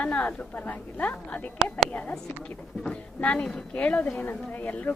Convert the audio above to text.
ಆದರೂ ಪರವಾಗಿಲ್ಲ, ಅದಕ್ಕೆ ಪರಿಹಾರ ಸಿಕ್ಕಿದೆ. ನಾನಿಲ್ಲಿ ಕೇಳೋದು ಏನಂದರೆ, ಎಲ್ಲರೂ.